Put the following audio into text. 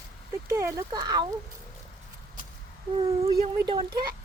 แต่แก่แล้วก็เอา อู้ยังไม่โดนแทะ